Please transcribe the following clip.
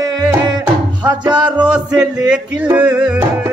हजारों से लेकिन।